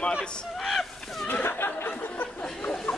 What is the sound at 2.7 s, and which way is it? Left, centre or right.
Chatter, centre.